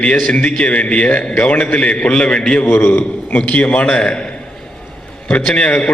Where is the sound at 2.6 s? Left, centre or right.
Left.